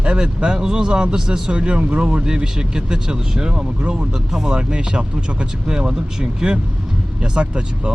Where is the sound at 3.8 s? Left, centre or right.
Right.